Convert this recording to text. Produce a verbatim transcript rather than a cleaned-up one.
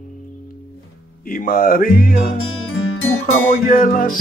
Η Μαρία που χαμογέλασε.